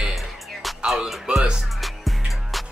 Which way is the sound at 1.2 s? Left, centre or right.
Centre.